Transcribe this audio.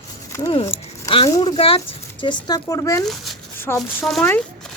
আঙুর গাছ চেষ্টা করবেন সব সময়।